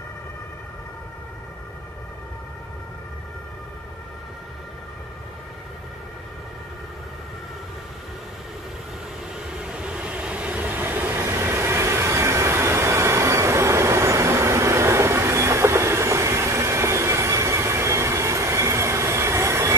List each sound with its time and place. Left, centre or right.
9.3 s vehicle: centre; by 19.7 s right